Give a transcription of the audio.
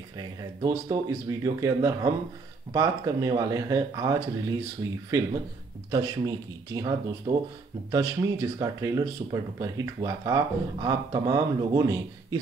देख रहे हैं। दोस्तों, इस वीडियो के अंदर हम बात करने वाले हैं आज रिलीज हुई फिल्म दशमी की। जी हाँ दोस्तों, दशमी जिसका trailer super duper hit हुआ था, आप तमाम लोगों ने इस